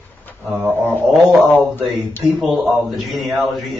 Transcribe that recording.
Are all of the people of the genealogy